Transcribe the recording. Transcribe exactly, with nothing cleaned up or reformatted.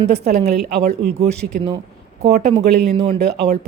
സ്ഥലങ്ങളിൽ അവൾ ഉദ്ഘോഷിക്കുന്നു. കോട്ടമുകളിൽ നിന്നുകൊണ്ട് അവൾ.